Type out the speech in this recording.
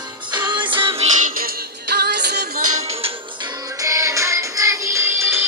हो ज़मीन आसमां हो।